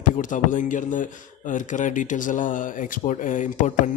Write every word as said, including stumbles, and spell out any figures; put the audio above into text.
கொடுத்தா போதும். இங்கேருந்து இருக்கிற டீட்டெயில்ஸ் எல்லாம் எக்ஸ்போர்ட் இம்போர்ட் பண்ணி.